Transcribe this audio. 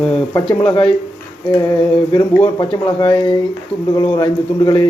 பச்சை மிளகாய் விரும்புவோர் பச்சை மிளகாய் துண்டுகள் ஒரு 5 துண்டுகளை.